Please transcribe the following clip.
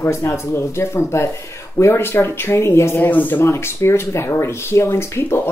Course, now it's a little different, but we already started training yesterday on demonic spirits. We've had already healings. People